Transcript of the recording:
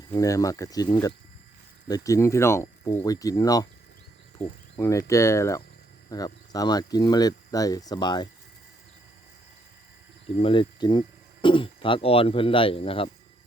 แน่มากกระจินก็ได้กินพี่น้องปลูกไปกินเนาะ ผู้มึงในแก่แล้วนะครับ สามารถกินเมล็ดได้สบาย กินเมล็ดกิน ผักอ่อนเพิ่นได้นะครับ